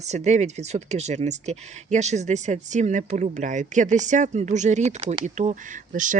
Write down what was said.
29% жирності. Я 67 не полюбляю. 50, ну, дуже рідко, і то лише.